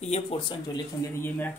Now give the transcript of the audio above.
तो ये पोर्शन जो लिखेंगे तो ये मेरा।